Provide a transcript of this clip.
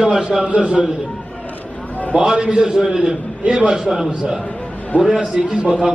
Başkanımıza söyledim. Valimize söyledim. İl başkanımıza. Buraya 8 bakan.